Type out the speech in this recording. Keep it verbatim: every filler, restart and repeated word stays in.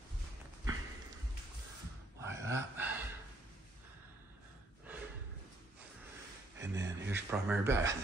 Like that. And then here's primary bath.